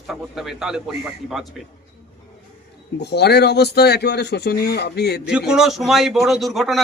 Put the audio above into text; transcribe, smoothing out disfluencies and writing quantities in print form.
করতে হবে, তাহলে পরিবারটি বাঁচবে। ঘরের অবস্থা একেবারে শোচনীয়। আপনি যে কোনো সময় বড় দুর্ঘটনা।